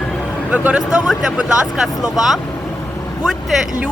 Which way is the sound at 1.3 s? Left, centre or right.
Right.